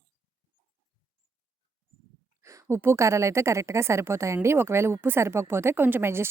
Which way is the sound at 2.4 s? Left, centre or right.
Right.